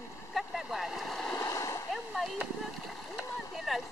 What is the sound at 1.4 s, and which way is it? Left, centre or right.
Splash, left.